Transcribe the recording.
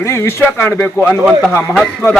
ಇಡೀ ವಿಶ್ವ ಕಾಣಬೇಕು ಅನ್ನುವಂತಹ ಮಹತ್ವದ.